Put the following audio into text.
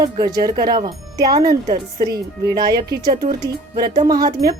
गजर करावा. त्यानंतर श्री विनायकी चतुर्थी व्रत महात्म्य.